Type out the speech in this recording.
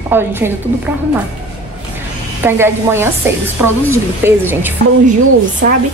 Ó, gente, ainda tudo pra arrumar. Porque ainda é de manhã cedo. Os produtos de limpeza, gente, bons de uso, sabe?